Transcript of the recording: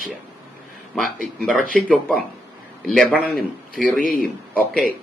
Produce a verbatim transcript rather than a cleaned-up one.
റഷ്യക്കൊപ്പം ലെബണനും സിറിയയും ഒക്കെ.